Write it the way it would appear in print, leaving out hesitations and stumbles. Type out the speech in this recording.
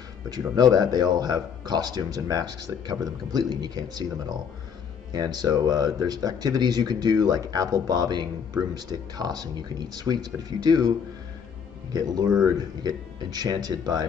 But you don't know that. They all have costumes and masks that cover them completely, and you can't see them at all. And so there's activities you can do like apple bobbing, broomstick tossing. You can eat sweets, but if you do, you get lured, you get enchanted by